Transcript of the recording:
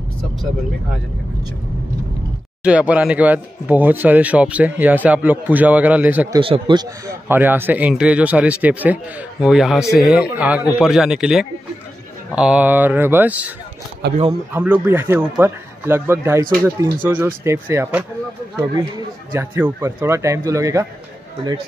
सब समझ में आ जाएगा। अच्छा, तो यहाँ पर आने के बाद बहुत सारे शॉप्स है, यहाँ से आप लोग पूजा वगैरह ले सकते हो सब कुछ। और यहाँ से एंट्री जो सारे स्टेप्स है वो यहाँ से है ऊपर जाने के लिए। और बस अभी हम लोग भी जाते हैं ऊपर, लगभग 250 से 300 जो स्टेप्स है यहाँ पर, तो अभी जाते हैं ऊपर, थोड़ा टाइम तो लगेगा। तो लेट्स।